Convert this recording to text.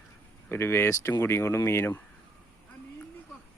ഒരു വേസ്റ്റും കുടിയും കൊണ്ടും മീനും.